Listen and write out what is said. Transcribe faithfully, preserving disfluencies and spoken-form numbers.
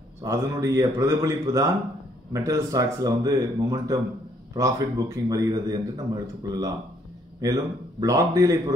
So அதனுடைய பிரதிபலிப்பு தான் மெட்டல் ஸ்டாக்ஸில் வந்து momentum profit booking வருகிறது என்று நம்ம எடுத்துக்கொள்ளலாம். மேலும் பிளாக் டீலை.